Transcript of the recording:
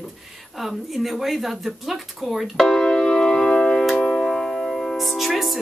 In a way that the plucked chord stresses.